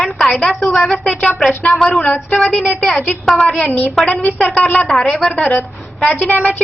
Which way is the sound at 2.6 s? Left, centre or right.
Centre.